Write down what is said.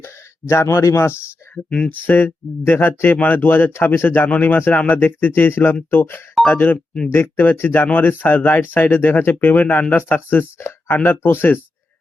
জানুয়ারি মাস সে দেখাচ্ছে, মানে 2026-এর জানুয়ারি মাসের আমরা দেখতে চেয়েছিলাম, তো তার জন্য দেখতে পাচ্ছি জানুয়ারির রাইট সাইডে দেখাচ্ছে payment under success, under process.